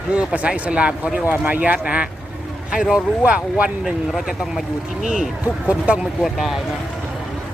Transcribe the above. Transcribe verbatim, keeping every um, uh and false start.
คือภาษาอิสลามเขาเรียกว่ามายัดนะฮะ ให้เรารู้ว่าวันหนึ่งเราจะต้องมาอยู่ที่นี่ ทุกคนต้องไม่กลัวตายนะ